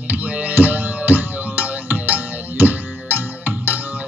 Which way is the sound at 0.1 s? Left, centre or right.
Right.